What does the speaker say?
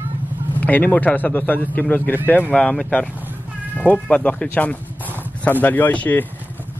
اینی موتر است دوستای عزیز که امروز گرفتیم و همیتر خوب و داخل چم صندلیایش.